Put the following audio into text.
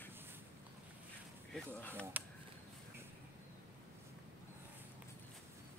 Itu.